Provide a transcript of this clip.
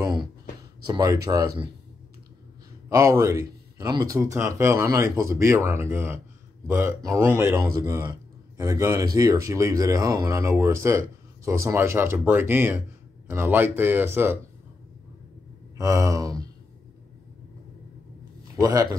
Boom. Somebody tries me. Already. And I'm a two-time felon. I'm not even supposed to be around a gun. But my roommate owns a gun. And the gun is here. She leaves it at home, and I know where it's at. So if somebody tries to break in and I light their ass up, what happens?